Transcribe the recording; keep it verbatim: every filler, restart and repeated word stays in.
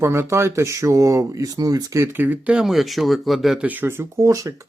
Пам'ятайте, що існують скидки від Temu, якщо ви кладете щось у кошик.